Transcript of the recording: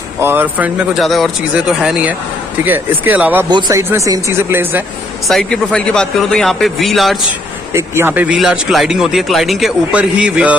और फ्रंट में कुछ ज्यादा और चीजें तो है नहीं है, ठीक है। इसके अलावा बोथ साइड्स में सेम चीजें प्लेस्ड है। साइड की प्रोफाइल की बात करूं तो यहाँ पे व्हील आर्च, एक यहाँ पे wheel arch cladding होती है, क्लाइडिंग के ऊपर ही।